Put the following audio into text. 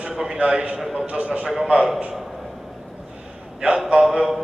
Przypominaliśmy podczas naszego marszu. Jan Paweł